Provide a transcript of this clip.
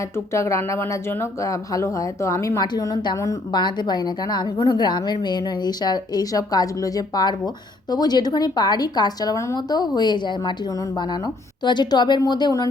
টুকটাক রান্না বান্নার জন্য ভালো হয়। তো আমি মাটির উনুন তেমন বানাতে পারি না, কেন আমি কোনো গ্রামের মেয়ে নই এইসব কাজগুলো যে পারবো। তবু যেটুখানি পারি কাজ চালানোর মতো হয়ে যায় মাটির উনুন বানানো। তো আজকে টবের মধ্যে উনুন।